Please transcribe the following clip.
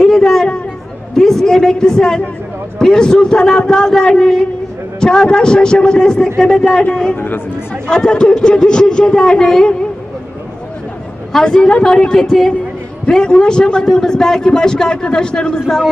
Lider, Disk Emekli Sen, Pir Sultan Abdal Derneği, Çağdaş Yaşamı Destekleme Derneği, Atatürkçü Düşünce Derneği, Haziran Hareketi ve ulaşamadığımız belki başka arkadaşlarımızla.